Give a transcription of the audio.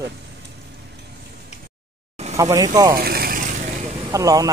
ครับวันนี้ก็ ท่านรอง